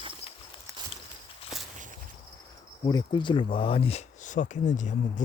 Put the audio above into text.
올해 꿀들을 많이 수확했는지 한번.